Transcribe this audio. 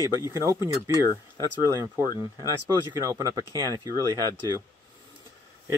But you can open your beer. That's really important. And I suppose you can open up a can if you really had to. It